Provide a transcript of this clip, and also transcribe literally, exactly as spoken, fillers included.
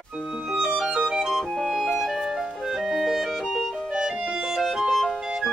(no speech)